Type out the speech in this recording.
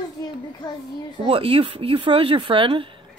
You because you said What, you froze your friend?